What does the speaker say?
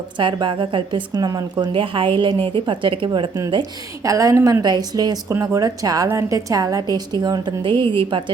ఒకసారి బాగా కలిపేసుకున్నాం అనుకోండి, ఆయిల్ అనేది పచ్చడికి పడుతుంది. అలానే మన రైస్లో వేసుకున్నా కూడా చాలా అంటే చాలా టేస్టీగా ఉంటుంది ఇది పచ్చడి.